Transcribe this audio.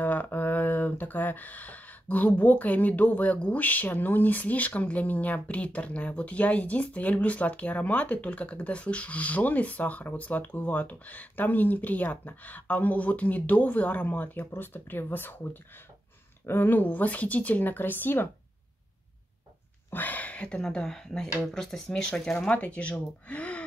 Такая глубокая медовая гуща, но не слишком для меня приторная. Вот я единственное, я люблю сладкие ароматы, только когда слышу жженый сахар, вот сладкую вату, там мне неприятно. А вот медовый аромат я просто превосходе. Ну, восхитительно красиво. Ой, это надо просто смешивать ароматы, тяжело.